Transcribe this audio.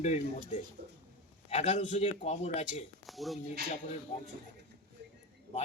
মধ্যে 1100 যে কবর আছে পুরো মীরজাফরের বংশধরের।